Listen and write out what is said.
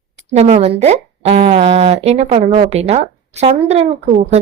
நம்ம வந்து என்ன பண்ணணும் அப்படின்னா, சந்திரனுக்கு உகந்த